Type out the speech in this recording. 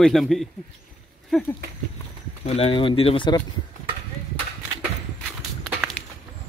May lami. Wala, hindi na masarap.